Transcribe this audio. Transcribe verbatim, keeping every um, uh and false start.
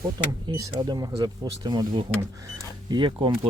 Потім і сядемо, запустимо двигун. Є комплекс.